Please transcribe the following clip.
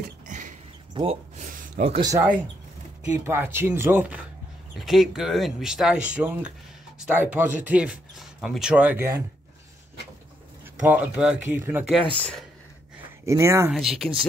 But like I say, keep our chins up, we keep going, we stay strong, stay positive, and we try again. Part of birdkeeping, I guess. In here, as you can see.